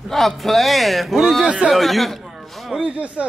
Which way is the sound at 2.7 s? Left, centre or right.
Centre.